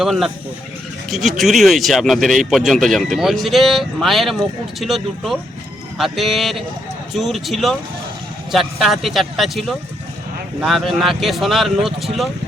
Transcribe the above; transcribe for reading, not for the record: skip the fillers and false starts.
জগন্নাথপুর। কি কি চুরি হয়েছে আপনাদের এই পর্যন্ত জানতে পেরেছি? মন্দিরে মায়ের মুকুট ছিল দুটো, হাতের চূড় ছিল চারটা, হাতে চারটা ছিল, নাকে সোনার নোট ছিল।